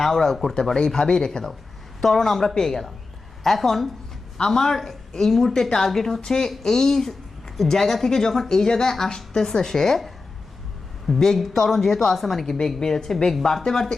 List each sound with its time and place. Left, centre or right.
0.0 s a woman's voice: centre
6.2 s a woman's voice: centre
11.1 s a woman's voice: centre